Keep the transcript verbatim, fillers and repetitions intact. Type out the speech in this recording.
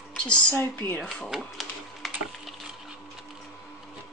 Just so beautiful.